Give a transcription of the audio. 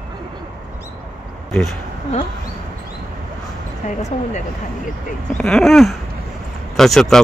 어? 자기가 소문내고 다니겠대 이제. 다쳤다.